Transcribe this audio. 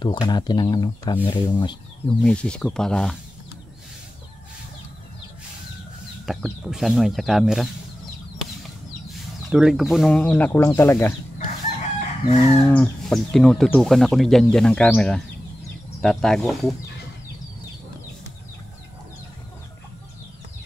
Tutukan natin ng ano, camera yung misis ko para takot po sa ano, sa camera. Tulad ko po nung una ko lang talaga, nung pag tinututukan ako ni Janjan ng camera, tatago ako.